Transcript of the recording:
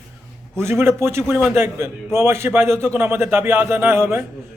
হুজুর ভিডিও প্রচুর পরিমাণ দেখবেন। প্রবাসী বাইরে যতক্ষণ আমাদের দাবি আদায় না হবে।